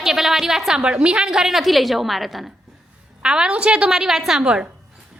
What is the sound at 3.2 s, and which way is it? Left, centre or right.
Speech, centre.